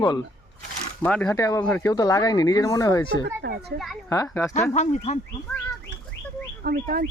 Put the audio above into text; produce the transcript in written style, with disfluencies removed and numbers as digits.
বল, মাঠ ঘাটে আবার কেউ তো লাগায়নি, নিজের মনে হয়েছে। হ্যাঁ, গাছটা আমি টান।